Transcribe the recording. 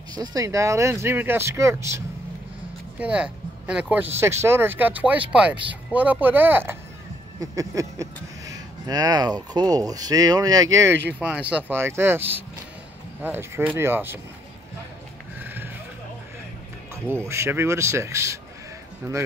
So this thing dialed in, it's even got skirts. Look at that. And of course the six-cylinder, it's got twice pipes. What up with that? Oh, cool. See, only at Gary's you find stuff like this. That is pretty awesome. Cool. Chevy with a six. And look